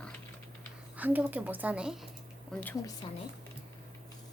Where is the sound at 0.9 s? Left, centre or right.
Centre.